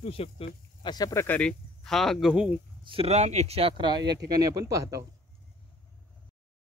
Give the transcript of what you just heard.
शकतं. अशा प्रकारे हा गहू श्रीराम 111 या ठिकाणी आपण पाहत आहोत.